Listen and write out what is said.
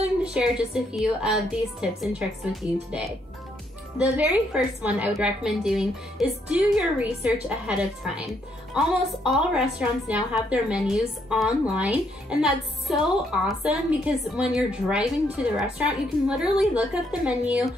Going to share just a few of these tips and tricks with you today. The very first one I would recommend doing is do your research ahead of time. Almost all restaurants now have their menus online, and that's so awesome because when you're driving to the restaurant, you can literally look up the menu.